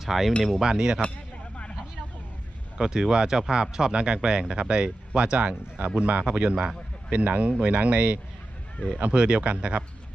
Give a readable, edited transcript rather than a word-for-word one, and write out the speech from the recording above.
ฉายในหมู่บ้านนี้นะครับ ก็ถือว่าเจ้าภาพชอบหนังกลางแปลงนะครับ ได้ว่าจ้างบุญมาภาพยนตร์มา เป็นหนังหน่วยหนังใน อำเภอเดียวกันนะครับ